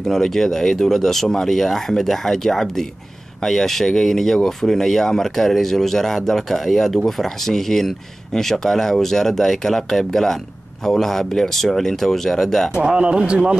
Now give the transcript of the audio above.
Teknolojiyada ee dowladda Soomaaliya, Axmed Xaaji Cabdi, ayaa sheegay in iyagoo fulinaya amarka ra-iisul wasaaraha dalka ay aada ugu faraxsan yihiin in shaqaalaha wasaaradda ay kala qayb galaan howlaha bilic soo celinta wasaaradda. Waxaana runtii maanta.